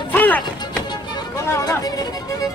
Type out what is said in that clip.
出来！过来，过来。